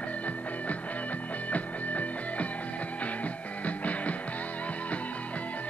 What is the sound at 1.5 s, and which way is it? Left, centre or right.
Music, left.